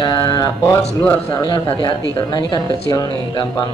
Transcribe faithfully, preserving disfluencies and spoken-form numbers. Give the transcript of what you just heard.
Pouch, lu harus naruhnya harus hati-hati karena ini kan kecil nih, gampang.